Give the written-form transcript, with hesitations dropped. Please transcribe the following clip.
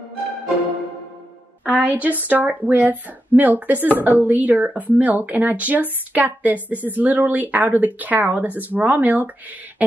I just start with milk. This is a liter of milk, and I just got this. This is literally out of the cow. This is raw milk, and